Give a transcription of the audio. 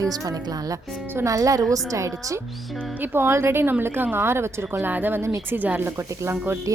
Use பண்ணிக்கலாம்ல. So நல்லா roast ஆகிடுச்சு. இப்போ ஆல்ரெடி நம்மளுக்கு அங்கே ஆற வச்சுருக்கோம்ல, அதை வந்து மிக்ஸி ஜாரில் கொட்டிக்கலாம். கொட்டி.